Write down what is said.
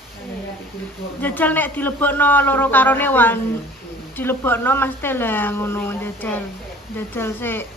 Jajal nek dilebokno loro karone wan. Dilebokno Mas Tela ngono jajal. Jajal sik.